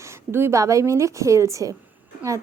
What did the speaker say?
দুই বাবাই মিলে খেলছে।